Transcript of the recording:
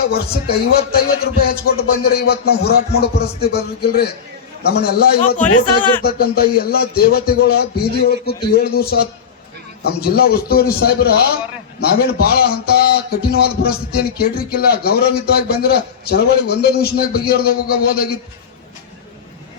ವರ್ಷಕ್ಕೆ 50-50 ರೂಪಾಯಿ ಹೆಚ್ಚಿಕೊಟ್ಟು ಬಂದ್ರೆ ಇವತ್ತು ನಾವು ಹೋರಾಟ ಮಾಡೋ ಪರಿಸ್ಥಿತಿ ಬರ್ಲಿಕ್ಕಿಲ್ರಿ. ನಮ್ಮನ್ನೆಲ್ಲಾ ಇವತ್ತು ಓಟ್ ಹಾಕಿರ್ತಕ್ಕಂತ ಈ ಎಲ್ಲಾ ದೇವತೆಗಳ ಬೀದಿ ಒಳಗ್ ಕೂತು 7 ದಿವಸ ಆತ್. ನಮ್ ಜಿಲ್ಲಾ ಉಸ್ತುವಾರಿ ಸಾಹೇಬ್ರ, ನಾವೇನ್ ಬಹಳ ಅಂತ ಕಠಿಣವಾದ ಪರಿಸ್ಥಿತಿಯನ್ನು ಕೇಳ್ರಿಕ್ಕಿಲ್ಲ. ಗೌರವಯುತವಾಗಿ ಬಂದ್ರ ಚಳವಳಿ ಒಂದೇ ದಿವಸನಾಗ ಬಗೆಹರಿದ ಹೋಗಬಹುದಾಗಿತ್ತು.